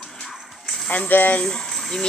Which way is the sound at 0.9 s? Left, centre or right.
Left.